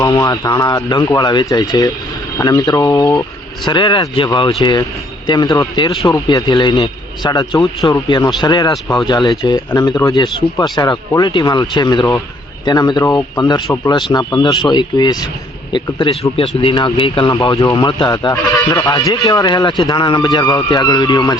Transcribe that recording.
ભાવમાં ધાણા ડંકવાળા વેચાય છે. અને મિત્રો, સરેરાશ જે ભાવ છે તે મિત્રો 1300 રૂપિયાથી લઈને 1450 રૂપિયાનો સરેરાશ ભાવ ચાલે છે. અને મિત્રો, જે સુપર સારા ક્વોલિટી માલ છે મિત્રો, તેના મિત્રો 1500 પ્લસના 1521, 31 રૂપિયા સુધીના ગઈકાલના ભાવ જોવા મળતા હતા. મિત્રો, આજે કેવા રહેલા છે ધાણાના બજાર ભાવ તે આગળ વિડીયોમાં.